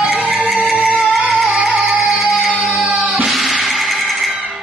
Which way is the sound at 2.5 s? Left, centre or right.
Right.